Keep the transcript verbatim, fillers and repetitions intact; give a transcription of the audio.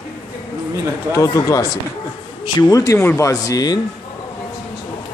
Lumină clasică. Totul clasic. Și ultimul bazin.